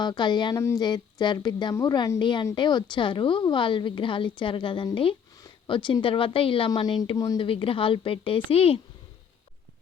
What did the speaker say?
కళ్యాణం జరిపిద్దాము రండి అంటే వచ్చారు. వాళ్ళు విగ్రహాలు ఇచ్చారు కదండి. వచ్చిన తర్వాత ఇలా మన ఇంటి ముందు విగ్రహాలు పెట్టేసి.